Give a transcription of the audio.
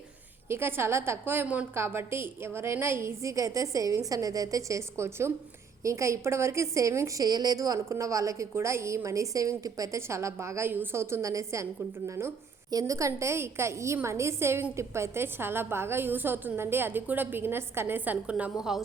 ఇక చాలా తక్కువ అమౌంట్ కాబట్టి ఎవరైనా ఈజీగా అయితే సేవింగ్స్ అనేది అయితే చేసుకోవచ్చు. ఇంకా ఇప్పటివరకు సేవింగ్స్ చేయలేదు అనుకున్న వాళ్ళకి కూడా ఈ money saving tip అయితే చాలా బాగా యూస్ అవుతుందనేసి అనుకుంటున్నాను. ఎందుకంటే ఇక ఈ money saving tip అయితే చాలా బాగా యూస్ అవుతుందండి. అది కూడా బిగినర్స్ అనేసి అనుకున్నాము. హౌస్.